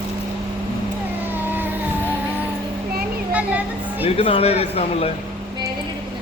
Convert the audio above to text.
നിനക്ക് നാളെ ഏത് എക്സാം ഉള്ളത്?